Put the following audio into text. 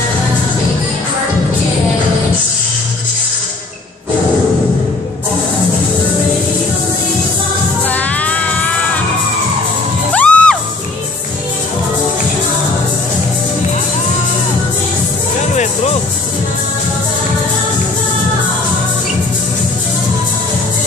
Yan, retro.